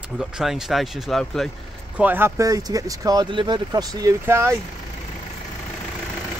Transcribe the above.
We've got train stations locally. Quite happy to get this car delivered across the UK.